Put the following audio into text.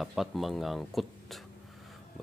Dapat mengangkut.